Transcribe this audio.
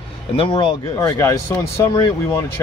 And then we're all good. All right, guys, so in summary, we want to check.